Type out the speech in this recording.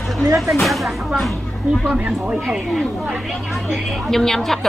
លឿទិញដល់ស្លាកប៉ង2500ហូ ខ្ញុំញ៉ាំឆាប់។